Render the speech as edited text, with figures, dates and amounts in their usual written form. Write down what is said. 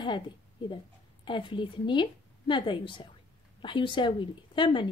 هذه. إذا F ل2 ماذا يساوي؟ راح يساوي لي 8.